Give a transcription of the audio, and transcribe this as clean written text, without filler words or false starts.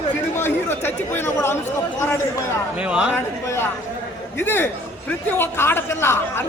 Cinema hero చచ్చిపోయినా కూడా అనుష్క పోరాడింది భయ్యా. మేమా? పోరాడింది భయ్యా. ఇది ప్రతి ఒక్క ఆడపిల్ల.